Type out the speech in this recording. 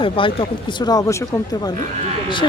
ভাই তখন কিছুটা অবশ্যই কমতে পারবে। সে।